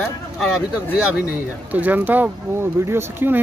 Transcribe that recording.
और अभी तक दिया भी नहीं है। तो जनता वो वीडियो से क्यों नहीं?